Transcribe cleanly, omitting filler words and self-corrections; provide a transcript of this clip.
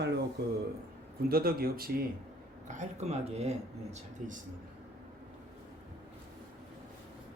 정말로 그 군더더기 없이 깔끔하게 잘 되어 있습니다.